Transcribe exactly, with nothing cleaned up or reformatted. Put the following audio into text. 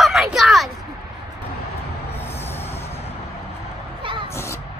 Oh my God!